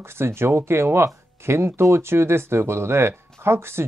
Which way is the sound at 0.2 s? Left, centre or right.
Right.